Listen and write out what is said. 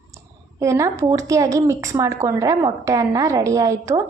ಇದನ್ನು ಪೂರ್ತಿಯಾಗಿ ಮಿಕ್ಸ್ ಮಾಡಿಕೊಂಡ್ರೆ ಮೊಟ್ಟೆ ಅನ್ನ ರೆಡಿ ಆಯಿತು.